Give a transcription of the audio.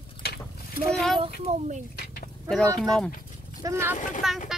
មករកមុំវិញ ទៅរកមុំ ទៅមកទៅបាន។